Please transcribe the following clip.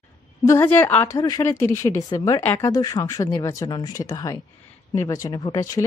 2018 সালের 30শে ডিসেম্বর একাদশ সংসদ নির্বাচন অনুষ্ঠিত হয়। নির্বাচনে ভোটার ছিলেন।